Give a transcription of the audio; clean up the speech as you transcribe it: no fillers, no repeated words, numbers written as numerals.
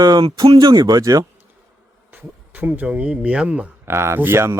품종이 뭐죠? 품종이 미얀마. 아, 부사. 미얀마.